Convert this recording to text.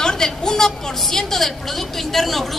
Del 1% del Producto Interno Bruto.